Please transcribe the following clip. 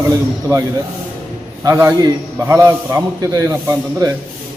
ಮುಕ್ತವಾಗಿದೆ. ಹಾಗಾಗಿ ಬಹಳ ಪ್ರಾಮುಖ್ಯತೆ ಏನಪ್ಪ ಅಂತಂದರೆ.